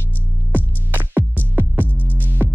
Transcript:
(no speech)